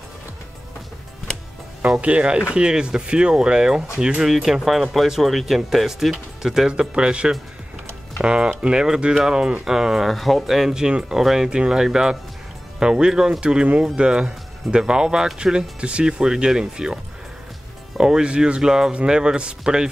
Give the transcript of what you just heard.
Okay, right here is the fuel rail. Usually you can find a place where you can test it, to test the pressure. Never do that on a hot engine or anything like that. We're going to remove the valve actually to see if we're getting fuel. Always use gloves, never spray.